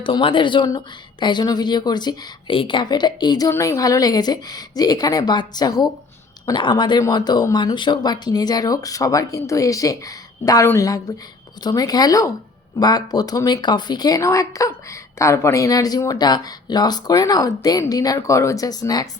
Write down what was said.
তোমাদের জন্য, তাই জন্য ভিডিও করছি। এই ক্যাফেটা এই জন্যই ভালো লেগেছে যে এখানে বাচ্চা হোক, মানে আমাদের মতো মানুষ হোক বা টিনেজার হোক, সবার কিন্তু এসে দারুণ লাগবে। প্রথমে খেলো বা প্রথমে কফি খেয়ে নাও এক কাপ, তারপরে এনার্জি মোটা লস করে নাও, দেন ডিনার করো, যা স্ন্যাক্স।